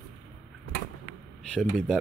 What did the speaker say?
Shouldn't be that